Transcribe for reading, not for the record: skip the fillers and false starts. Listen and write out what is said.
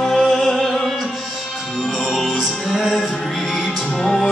Close every door.